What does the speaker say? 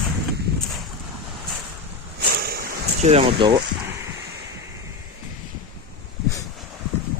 Ci vediamo dopo.